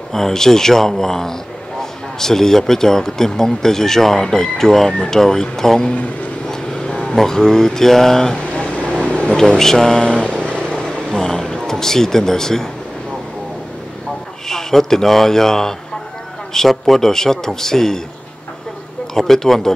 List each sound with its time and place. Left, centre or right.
0.1 s speech: centre
6.5 s vehicle: centre
7.2 s speech: centre
8.5 s vehicle: left
9.0 s a sound: left
9.4 s speech: centre
10.0 s vehicle: left
11.0 s speech: centre
14.5 s a man's voice: centre
19.1 s speech: centre